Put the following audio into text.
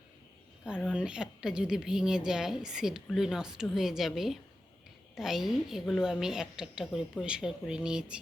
কারণ একটা যদি ভেঙে যায় সেটগুলো নষ্ট হয়ে যাবে। তাই এগুলো আমি একটা একটা করে পরিষ্কার করে নিয়েছি।